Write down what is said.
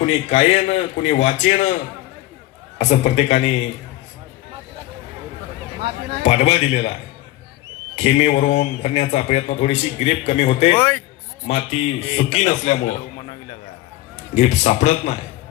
कुणी कायेनं, कुणी वाचेनं, असं प्रत्येकाने पाठबळ दिलेलं आहे. खेमेवरून धरण्याचा प्रयत्न, थोडीशी ग्रीप कमी होते, माती सुकी नसल्यामुळं ग्रीप सापडत नाही.